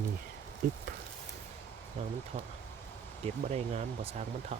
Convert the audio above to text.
นี่ ปึ๊บ วางมันเถาะ เก็บบ่ได้งามบ่ซ่างมันเถาะ